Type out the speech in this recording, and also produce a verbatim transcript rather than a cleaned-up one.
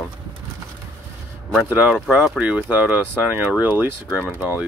Rented out a property without uh, signing a real lease agreement and all these.